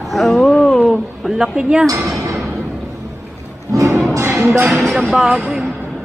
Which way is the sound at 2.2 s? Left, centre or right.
Right.